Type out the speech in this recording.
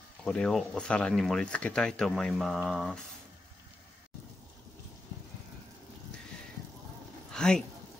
これをお皿に盛り付けたいと思います。はい。